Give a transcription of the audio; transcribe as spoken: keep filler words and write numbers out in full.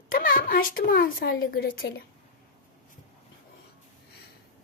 Tamam, açtım Hansel'le Gretel'i.